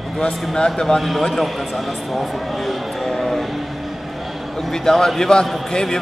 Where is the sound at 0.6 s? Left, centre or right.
Centre.